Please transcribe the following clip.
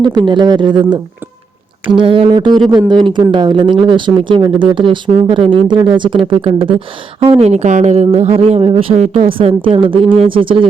പിന്നാലെ വരരുതെന്ന്. ഇനി അയാളോട്ട് ഒരു ബന്ധവും എനിക്കുണ്ടാവില്ല, നിങ്ങൾ വിഷമിക്കുകയും വേണ്ടത്. കേട്ട് ലക്ഷ്മിയും പറയുന്നത്, എന്തിനാണ് ആ ചെക്കനെ പോയി കണ്ടത്? അവനെ ഇനി കാണരുതെന്ന് അറിയാമേ, പക്ഷേ ഏറ്റവും അവസാനത്തെയാണത്. ഇനി ഞാൻ ചേച്ചിയുടെ